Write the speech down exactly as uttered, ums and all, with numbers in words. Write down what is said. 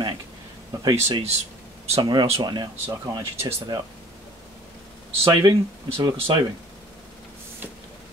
Mac. My P C's somewhere else right now, so I can't actually test that out. Saving, let's have a look at saving.